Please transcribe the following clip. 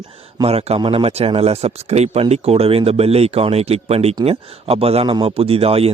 மறக்காமல் நம்ம சேனலை சப்ஸ்கிரைப் பண்ணி கூடவே இந்த பெல் ஐக்கானை கிளிக் பண்ணிக்கங்க. அப்போ தான் நம்ம புதிதாக.